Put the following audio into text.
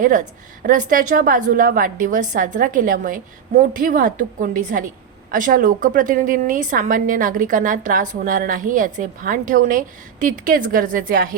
बाहेरच रस्त्याच्या बाजूला वाढदिवस साजरा केल्यामुळे मोठी वाहतूक कोंडी झाली. अशा लोकप्रतिनिधींनी सामान्य नागरिकांना त्रास होणार नाही याचे भान ठेवणे तितकेच गरजेचे आहे.